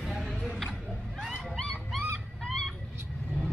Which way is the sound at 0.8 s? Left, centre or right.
Centre.